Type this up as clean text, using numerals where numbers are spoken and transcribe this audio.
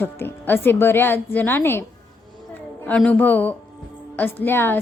शकते, असे बऱ्याच जणांना अनुभव असल्यास.